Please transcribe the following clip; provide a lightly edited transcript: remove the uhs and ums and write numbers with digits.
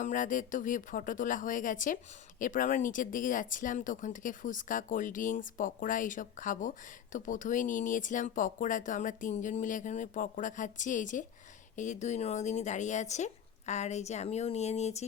আমাদের তো ফটো তোলা হয়ে গেছে। এরপর আমরা নিচের দিকে যাচ্ছিলাম, তো ওখান থেকে ফুচকা, কোল্ড ড্রিঙ্কস, পকোড়া এইসব খাবো। তো প্রথমেই নিয়ে নিয়েছিলাম পকোড়া। তো আমরা তিনজন মিলে এখানে পকোড়া খাচ্ছি। এই যে দুই ননদিনী দাঁড়িয়ে আছে, আর এই যে আমিও নিয়ে নিয়েছি।